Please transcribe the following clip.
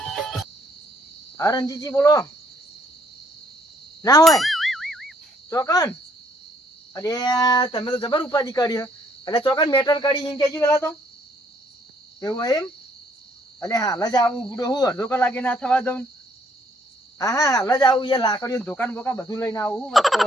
હા રણજીતજી, બોલો. ના હોય ચોકન? અરે તમે તો જબર ઉપાધિ કરી હે. એટલે ચોકન મેટર કરી એમ કેજો પેલા તો. એવું હોય એમ? અલે હાલ જ આવું બુડો, હું અડધો કલાકે ના થવા દઉં. હા, હાલ જ આવું યાર, લાકડીઓ દુકાન બોકાન બધું લઈને આવું. હું વાત કરો.